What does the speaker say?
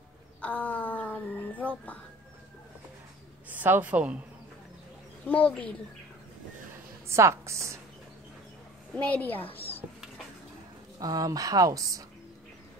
Ropa. Cell phone. Móvil. Socks. Medias. House.